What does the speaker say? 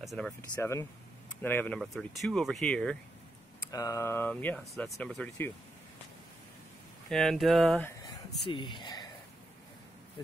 That's a number 57. Then I have a number 32 over here. Yeah, so that's number 32. And let's see.